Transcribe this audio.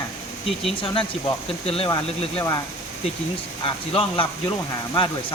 ที่จริงเซานั่นสิบอกเกินๆเลยว่าลึกๆเลยว่าที่จริงอาจสิรองรับยูโร5มาด้วย